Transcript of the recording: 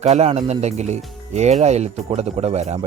മഴക്കാലമാണെന്നുണ്ടെങ്കിൽ ഏഴയലത്ത് കൂടെ ഇത് കൂടെ വരാൻ.